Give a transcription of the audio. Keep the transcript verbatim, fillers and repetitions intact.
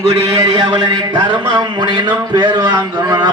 ஏரியாவுல நீ தரும முனின்னு பேர் வாங்கணும்.